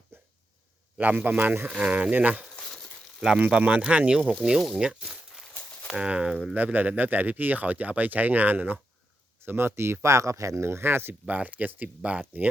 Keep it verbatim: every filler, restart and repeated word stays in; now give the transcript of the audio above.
ลำประมาณอ่าเนี่ยนะ ลำประมาณห้านิ้วหกนิ้วอย่างเงี้ย อ่าแล้วแล้วแต่พี่ๆเขาจะเอาไปใช้งานนะเนาะ สมมติตีฝ้าก็แผ่นหนึ่งห้าสิบบาทเจ็ดสิบบาทอย่างเงี้ย